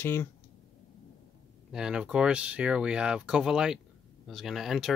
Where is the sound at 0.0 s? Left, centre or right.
Centre.